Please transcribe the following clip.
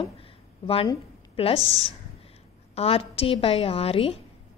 1 plus RT by RE.